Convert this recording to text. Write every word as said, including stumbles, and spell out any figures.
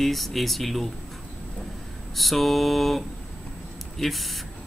Is A C loop. So if